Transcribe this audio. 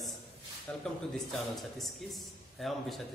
Welcome to this channel Satish Keys. I am B. Satish.